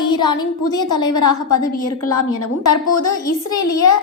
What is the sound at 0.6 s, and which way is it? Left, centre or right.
Speech, left.